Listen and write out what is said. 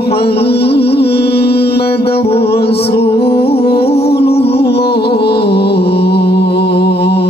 محمدا رسول الله.